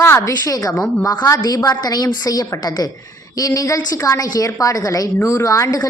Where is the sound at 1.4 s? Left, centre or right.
Left.